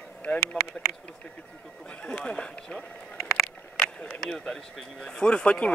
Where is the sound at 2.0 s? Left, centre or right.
Centre.